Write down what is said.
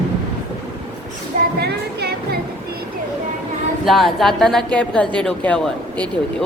जाताना मी कॅप घालते ती ठेवते आणि आज जाताना कॅप घालते डोक्यावर, ते ठेवते.